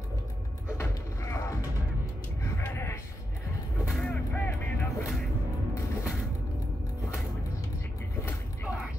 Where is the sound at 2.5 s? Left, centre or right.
Left.